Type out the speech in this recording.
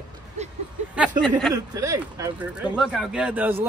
Until the end of today, after it rains. But look how good those look.